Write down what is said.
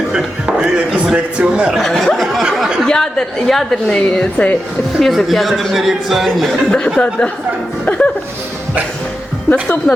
Ти якийсь реакціонер. Ядерний цей фізик, ядерний. Ядерний реакціонер. Да. Наступна.